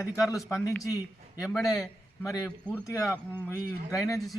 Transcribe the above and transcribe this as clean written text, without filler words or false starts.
అధికారులు స్పందించి ఎంబడే మరి పూర్తిగా ఈ డ్రైనేజీ.